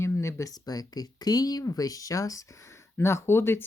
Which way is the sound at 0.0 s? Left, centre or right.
Left.